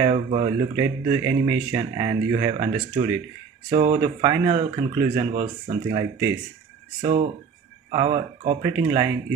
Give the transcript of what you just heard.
Have looked at the animation and you have understood it. So the final conclusion was something like this. So our operating line